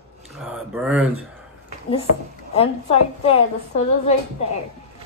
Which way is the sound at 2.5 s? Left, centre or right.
Centre.